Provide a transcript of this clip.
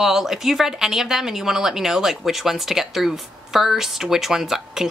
If you've read any of them and you want to let me know like which ones to get through first, which ones can